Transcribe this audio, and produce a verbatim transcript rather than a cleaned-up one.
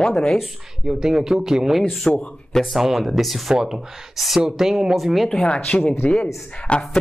Onda, não é isso? E eu tenho aqui o quê? Um emissor dessa onda, desse fóton. Se eu tenho um movimento relativo entre eles, a